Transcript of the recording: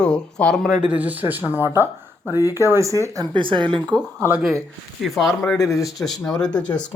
Farmer ID registration అనమాట. మరి eKYC, NPCI link, అలాగే ఈ farmer ID registration ఎవరైతే చేసుకుంటారో.